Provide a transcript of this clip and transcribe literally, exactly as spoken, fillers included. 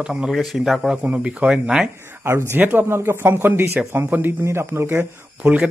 আপোনালোকে চিন্তা কৰা কোনো বিষয় নাই। আৰু যিহেতু আপোনালোকে ফৰ্মখন দিছে, ফৰ্মখন দি পিনি আপোনালোকে ভুলকৈ।